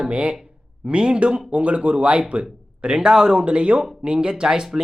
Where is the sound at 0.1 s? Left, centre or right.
Right.